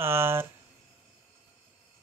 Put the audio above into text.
Kelar.